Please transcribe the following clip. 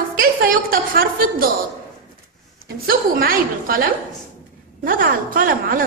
كيف يكتب حرف الضاد. امسكوا معي بالقلم، نضع القلم على.